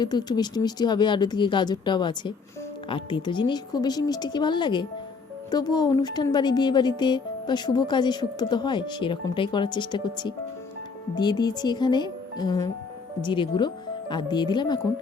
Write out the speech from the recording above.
যেহেতু একটু মিষ্টি মিষ্টি হবে, আর ওদিকে গাজরটাও আছে। আর তেতো জিনিস খুব বেশি মিষ্টি কি ভালো লাগে? তবুও অনুষ্ঠান বাড়ি, বিয়ে বাড়িতে বা শুভ কাজে শুক্তো তো হয়, সেরকমটাই করার চেষ্টা করছি। দিয়ে দিয়েছি এখানে জিরে গুঁড়ো, আর দিয়ে দিলাম এখন।